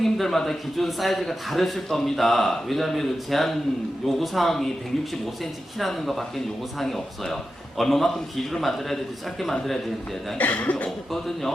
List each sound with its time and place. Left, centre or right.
0.0 s a man's voice: centre
10.3 s speech: left